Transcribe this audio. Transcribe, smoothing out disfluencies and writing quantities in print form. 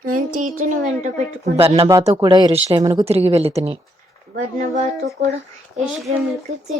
నేను తీతుని వెంట పెట్టుకుని బర్నబాతో కూడా యెరూషలేమునకు తిరిగి వెళ్ళితిని. బర్నబాతో కూడా యెరూషలేముకి తిరిగి.